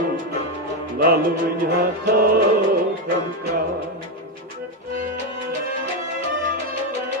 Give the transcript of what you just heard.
لالہٕ ؤنۍ ہا تھٲوتھم کرٛاے۔